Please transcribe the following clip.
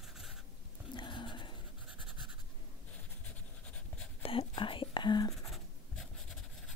Know that I am.